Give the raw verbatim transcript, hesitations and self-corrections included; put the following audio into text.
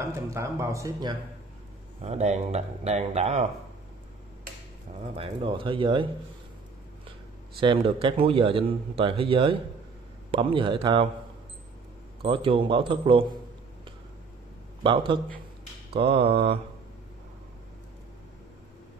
Tám trăm tám mươi bao ship nha. Đó, đèn đèn đã không? Đó, bản đồ thế giới, xem được các múi giờ trên toàn thế giới, bấm vào thể thao, có chuông báo thức luôn, báo thức có.